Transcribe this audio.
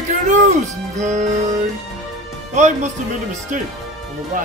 News, okay? I must have made a mistake on the last.